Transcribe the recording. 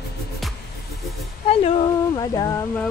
Hello, madam.